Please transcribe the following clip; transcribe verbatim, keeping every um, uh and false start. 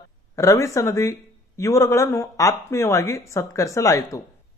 ರವಿ ಸನದಿ ಇವರುಗಳನ್ನು ಆತ್ಮೀಯವಾಗಿ ಸತ್ಕರಿಸಲಾಯಿತು.